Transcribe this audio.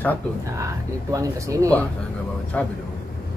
Satu. Nah, dituangin ke sini. Lupa, saya nggak bawa cabai dong.